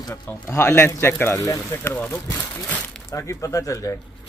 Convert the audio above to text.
करता हूँ। हाँ, लेंथ चेक करा दो, लेंथ चेक करवा दो पीस की, ताकि पता चल जाए।